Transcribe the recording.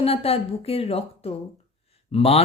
না তার বুকের রক্ত।